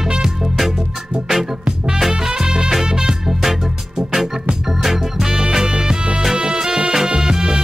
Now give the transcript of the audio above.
(no speech)